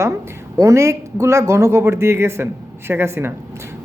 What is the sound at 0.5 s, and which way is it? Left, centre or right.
A man's voice, right.